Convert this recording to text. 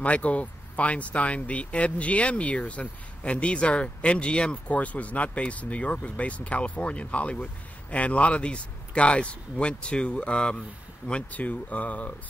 Michael Feinstein, the MGM years, and these are, MGM, of course, was not based in New York, was based in California, in Hollywood, and a lot of these guys went to